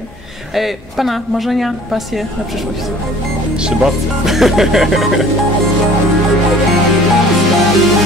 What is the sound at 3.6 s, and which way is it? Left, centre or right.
Speech, centre.